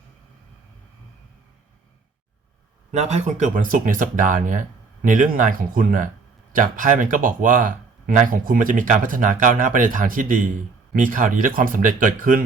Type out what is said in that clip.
หน้าไพ่คนเกิดวันศุกร์ในสัปดาห์นี้ในเรื่องงานของคุณน่ะจากไพ่มันก็บอกว่างานของคุณมันจะมีการพัฒนาก้าวหน้าไปในทางที่ดี มีข่าวดีและความสำเร็จเกิดขึ้น